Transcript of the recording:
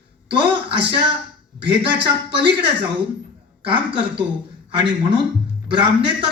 तो अशा भेदाच्या पलीकडे जाऊन काम करतो आणि म्हणून ब्राह्मणेतर.